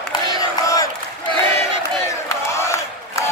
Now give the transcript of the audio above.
Peter Ryan! Peter Ryan!